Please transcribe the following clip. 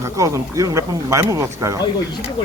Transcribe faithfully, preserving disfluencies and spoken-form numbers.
가까워서 이런 거 몇 번 많이 먹어봤을 거야. 아, 이거 이십 분.